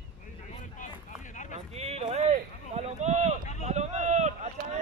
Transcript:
Tranquilo, Salomón, Salomón, allá.